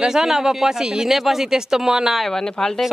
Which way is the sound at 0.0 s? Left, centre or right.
Centre.